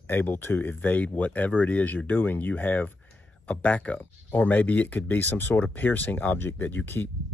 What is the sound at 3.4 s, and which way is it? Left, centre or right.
Speech, left.